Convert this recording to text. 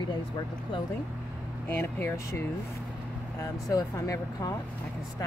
3 days worth of clothing and a pair of shoes. So if I'm ever caught, I can stop.